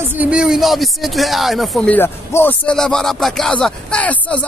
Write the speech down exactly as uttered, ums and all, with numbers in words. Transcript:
mil e novecentos reais, minha família. Você levará para casa essas